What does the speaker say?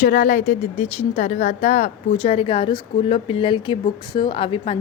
అక్షరాలు అయితే దిద్దించిన తర్వాత పూజారి గారు స్కూల్లో పిల్లలకి బుక్స్ అవి.